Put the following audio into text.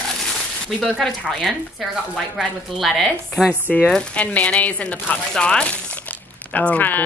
We both got Italian. Sarah got white bread with lettuce. Can I see it? And mayonnaise in the pup sauce. That's kind